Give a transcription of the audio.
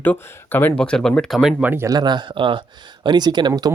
Comment ಬಾಕ್ಸಲ್ಲಿ ಬಂದ್ಬಿಟ್ಟು comment ಮಾಡಿ. ಎಲ್ಲರ ಅನಿಸಿಕೆ ನಮ್ಗೆ ತುಂಬ.